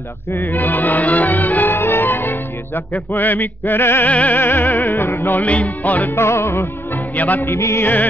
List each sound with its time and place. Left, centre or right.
0.4 s music: left
4.1 s music: left
4.4 s music: left
6.1 s music: left
7.2 s music: left
7.4 s music: left